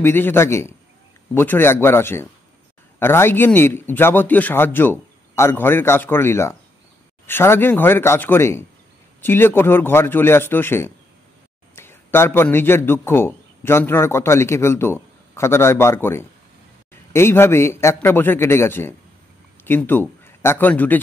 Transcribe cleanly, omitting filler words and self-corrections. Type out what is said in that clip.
বিদেশে থাকে, বছরে একবার আসে। রায়গিন্নির যাবতীয় সাহায্য আর ঘরের কাজ করে লীলা। সারাদিন ঘরের কাজ করে চিলে কঠোর ঘর চলে আসতো সে। তারপর নিজের দুঃখ যন্ত্রণার কথা লিখে ফেলতো খাতাটায় বার করে। এইভাবে একটা বছর কেটে গেছে, কিন্তু এখন জুটে।